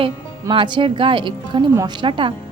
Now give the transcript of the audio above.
মাছের গায়ে একটুখানি মশলাটা।